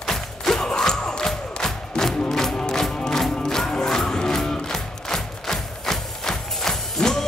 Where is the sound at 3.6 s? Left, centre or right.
Centre.